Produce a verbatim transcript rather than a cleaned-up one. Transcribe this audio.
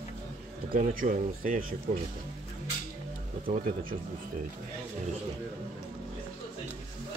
Так она что, она настоящая кожа-то? Это вот это что будет стоить? Смотри сюда.